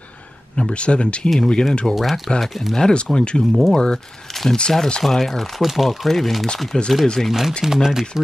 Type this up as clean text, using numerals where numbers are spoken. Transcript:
Number 17, we get into a rack pack, and that is going to more than satisfy our football cravings because it is a 1993.